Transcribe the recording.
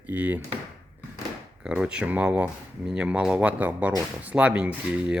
И, короче, мне маловато оборотов. Слабенький.